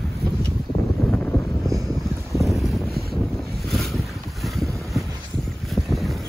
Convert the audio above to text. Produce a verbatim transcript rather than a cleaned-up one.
(no speech)